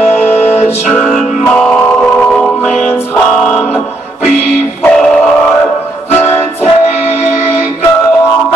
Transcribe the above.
Treasured moments hung before the takeover.